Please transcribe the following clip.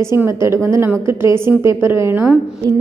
Tracing மெத்தடுக்கு வந்து நமக்கு tracing paper வேணும்.